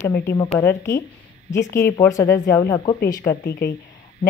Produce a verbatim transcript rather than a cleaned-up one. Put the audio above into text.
Committee मुकर्रर की, जिसकी रिपोर्ट सदर ज़ियाउल हक को पेश कर दी गई।